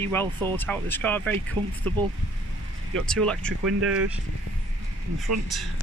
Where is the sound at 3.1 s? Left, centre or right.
Centre.